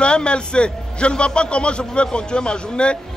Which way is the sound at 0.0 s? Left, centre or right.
Left.